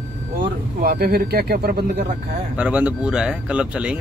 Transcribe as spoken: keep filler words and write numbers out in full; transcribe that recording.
और वहाँ पे फिर क्या क्या प्रबंध कर रखा है? प्रबंध पूरा है, क्लब चलेंगे।